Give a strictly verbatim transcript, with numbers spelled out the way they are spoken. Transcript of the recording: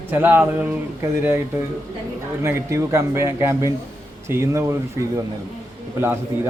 ചില ആളുകൾക്കെതിരായിട്ട് ഒരു negative campaign campaign ചെയ്യുന്ന പോലൊരു ഫീൽ വന്നിരുന്നു. ഇപ്പോൾ ലാസ്റ്റ് തീരാ.